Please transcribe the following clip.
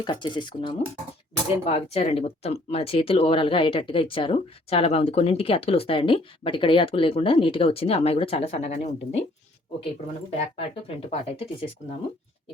Cut చేసేసుకున్నాము. Design బాగా ఇచ్చారండి. మొత్తం మన చేతులు ఓవరాల్గా అయ్యేటట్టుగా ఇచ్చారు. చాలా బాగుంది. కొన్నింటికి అతుకులు వస్తాయండి, బట్ ఇక్కడ ఏ అతుకులు లేకుండా నీట్గా వచ్చింది. అమ్మాయి కూడా చాలా సన్నగానే ఉంటుంది. ఓకే, ఇప్పుడు మనము back part, front part అయితే తీసేసుకుందాము.